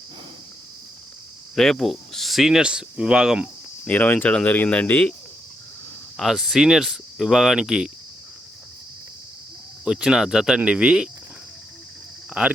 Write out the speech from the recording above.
రేపు సీనియర్స్ విభాగం నిర్వహించడం జరిగిందండి. ఆ సీనియర్స్ విభాగానికి వచ్చిన జతండి ఇవి.